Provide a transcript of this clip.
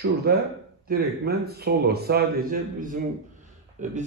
Şurada direktmen solo, sadece biz.